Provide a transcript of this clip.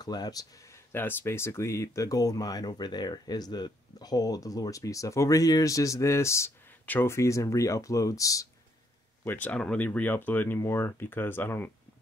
Collabs. That's basically the gold mine over there, is the whole the Lordspeed stuff. Over here is just this, trophies and re-uploads, which I don't really re-upload anymore because I don't